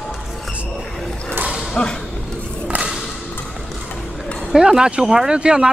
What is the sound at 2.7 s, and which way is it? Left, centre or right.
Whip, right.